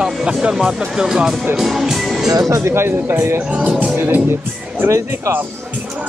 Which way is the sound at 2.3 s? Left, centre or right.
Right.